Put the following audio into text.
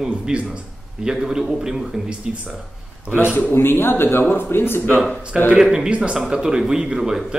В бизнес. Я говорю о прямых инвестициях. То есть у меня договор, в принципе... Да, с конкретным бизнесом, который выигрывает.